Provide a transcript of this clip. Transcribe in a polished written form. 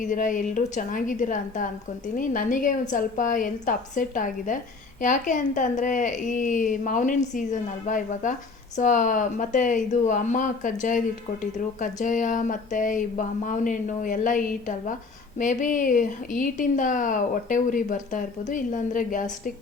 ಇದ್ದೀರಾ? ಎಲ್ಲರೂ ಚೆನ್ನಾಗಿದ್ದೀರಾ ಅಂತ ಅಂದ್ಕೊತೀನಿ. ನನಗೆ ಒಂದು ಸ್ವಲ್ಪ ಹೆಲ್ತ್ ಅಪ್ಸೆಟ್ ಆಗಿದೆ. ಯಾಕೆ ಅಂತಂದರೆ ಈ ಮಾವಿನ ಸೀಸನ್ ಅಲ್ವಾ ಇವಾಗ. ಸೊ ಮತ್ತು ಇದು ಅಮ್ಮ ಕಜ್ಜಾಯದ ಇಟ್ಕೊಟ್ಟಿದ್ರು. ಕಜ್ಜಾಯ ಮತ್ತು ಈ ಮಾವಿನಹಣ್ಣು ಎಲ್ಲ ಈಟಲ್ವ, ಮೇ ಬಿ ಈಟಿಂದ ಹೊಟ್ಟೆ ಉರಿ ಬರ್ತಾ ಇರ್ಬೋದು, ಇಲ್ಲಾಂದರೆ ಗ್ಯಾಸ್ಟ್ರಿಕ್.